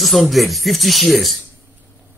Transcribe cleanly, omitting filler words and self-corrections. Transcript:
650 shares.